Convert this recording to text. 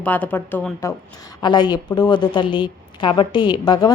బాధపడుతూ ఉంటావు. అలా ఎప్పుడూ వద్దు తల్లి. కాబట్టి భగవంతుడు.